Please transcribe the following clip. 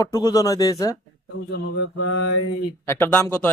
কতটুকু ওজন হয়ে দিয়েছে? ওজন হবে প্রায়। একটার দাম কত?